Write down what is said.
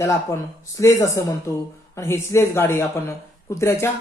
त्याला आपण स्लेज असं म्हणतो आणि हे स्लेज गाडी आपण कुत्र्याच्या.